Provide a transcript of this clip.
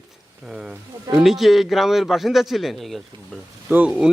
উনি কি এই গ্রামের বাসিন্দা ছিলেন? তো।